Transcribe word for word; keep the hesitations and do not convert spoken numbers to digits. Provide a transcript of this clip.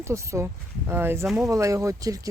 Замовила його тільки.